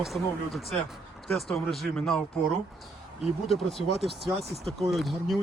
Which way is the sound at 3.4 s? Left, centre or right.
Centre.